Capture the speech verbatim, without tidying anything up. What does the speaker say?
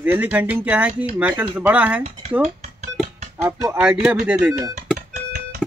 Relic hunting क्या है कि मेटल बड़ा है तो आपको आइडिया भी दे देगा।